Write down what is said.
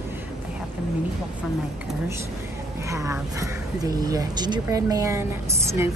They have the mini waffle makers. They have the gingerbread man, snow.